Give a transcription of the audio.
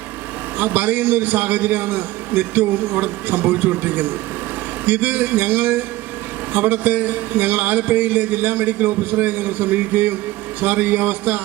ആ പറയുന്നൊരു സാഹചര്യമാണ് നിത്യവും അവിടെ സംഭവിച്ചുകൊണ്ടിരിക്കുന്നത്. ഇത് ഞങ്ങൾ ആലപ്പുഴയിലെ ജില്ലാ മെഡിക്കൽ ഓഫീസറെ ഞങ്ങൾ സമീപിക്കുകയും സാർ ഈ അവസ്ഥ.